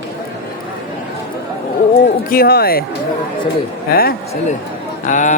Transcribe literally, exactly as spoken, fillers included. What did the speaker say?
ও ও- কি হয়? ছেলে। হ্যাঁ। ছেলে।